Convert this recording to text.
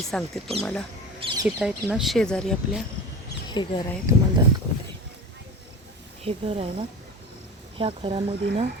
सांगते तुम्हाला. इथं आहेत ना शेजारी आपल्या हे घर आहे, तुम्हाला दाखवते. हे घर आहे ना, ह्या घरामध्ये ना.